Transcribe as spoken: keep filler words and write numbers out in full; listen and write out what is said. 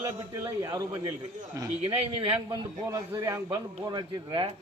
ಬಿಟ್ಟಿಲ್ಲ, ಯಾರು ಬಂದಿಲ್ರಿ. ಈಗಿನ ನೀವು ಹೆಂಗ್ ಬಂದು ಫೋನ್ ಹಚ್ಚಿರಿ, ಹಂಗ್ ಬಂದು ಫೋನ್ ಹಚ್ಚಿದ್ರೆ.